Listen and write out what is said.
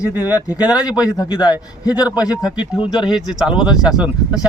ठेकेदाराचे पैसे थकीत आहे. हे जर पैसे थकीत ठेवून जर हे जे चालवत असेल शासन तर.